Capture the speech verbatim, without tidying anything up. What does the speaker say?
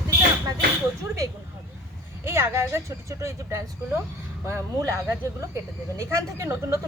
আপনাদের প্রচুর বেগুন হবে। এই আগা আগা ছোটো ছোটো এই যে ব্রাঞ্চগুলো, মূল আগা যেগুলো কেটে দেবেন, এখান থেকে নতুন নতুন।